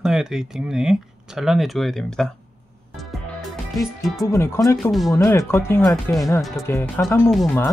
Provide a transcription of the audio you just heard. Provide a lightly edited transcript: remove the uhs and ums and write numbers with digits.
놔야 되기 때문에 잘라내 줘야 됩니다. 케이스 뒷부분의 커넥터 부분을 커팅할 때에는 이렇게 하단 부분만.